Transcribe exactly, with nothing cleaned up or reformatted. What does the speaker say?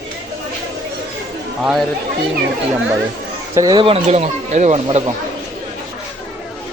ஆயிரத்தி நூற்றி ஐம்பது. சரி, எது வேணும் சொல்லுங்க, எது வேணும் எடுப்போம்.